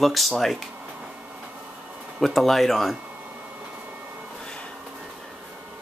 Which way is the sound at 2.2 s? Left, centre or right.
Centre.